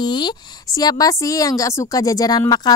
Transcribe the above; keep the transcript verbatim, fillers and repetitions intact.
Siapa sih yang gak suka jajanan makanan?